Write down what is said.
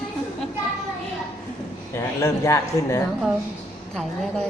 นะฮะเริ่มยากขึ้นนะ น้องเขาถ่ายเนี่ยก็